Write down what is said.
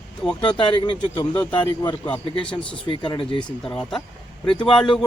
1వ తారీఖు నుంచి 9వ తారీఖు వరకు అప్లికేషన్స్ స్వీకరణ చేసిన తర్వాత ప్రతి వాళ్ళు.